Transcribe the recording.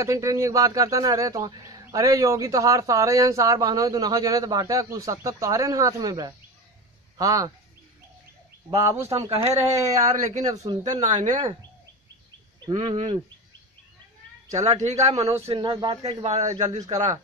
Train की बात करता ना। अरे तो अरे योगी तोहार सारे हैं, सार बहनोई दुनहु जने तो बाटे, कुल सत्ता तोहरे न हाथ में बा। हाँ, बाबू से हम कहे रहे हैं यार, लेकिन अब सुनते ना ने। चला ठीक है, मनोज सिन्हा से बात करके जल्दी से करा।